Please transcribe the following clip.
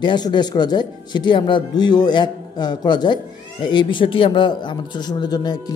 Dash O dash করা যায়, সেটি আমরা 2 ও 1 করা যায়। এই বিষয়টি আমরা আমাদের ছোটো সময়ের জন্য।